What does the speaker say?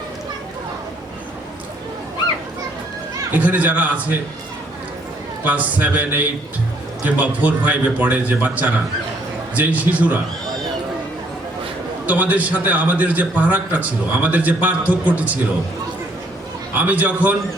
এখানে যারা আছে ক্লাস 7, 8 কিংবা 4, 5-এ পড়ে যে বাচ্চারা, যেই শিশুরা, তোমাদের সাথে আমাদের যে ফারাকটা ছিল, আমাদের যে পার্থক্যটি ছিল, আমি যখন